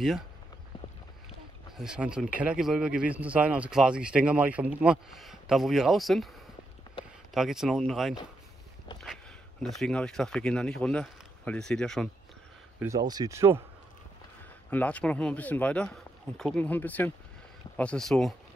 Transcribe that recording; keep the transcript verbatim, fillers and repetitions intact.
Hier. Das scheint so ein Kellergewölbe gewesen zu sein. Also quasi, ich denke mal, ich vermute mal, da wo wir raus sind, da geht es dann unten rein. Und deswegen habe ich gesagt, wir gehen da nicht runter, weil ihr seht ja schon, wie das aussieht. So, dann latschen wir noch mal ein bisschen weiter und gucken noch ein bisschen, was es so